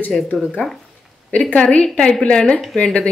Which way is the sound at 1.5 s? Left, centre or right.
Left.